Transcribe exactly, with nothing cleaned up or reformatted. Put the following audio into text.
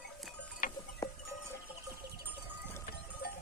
(no speech)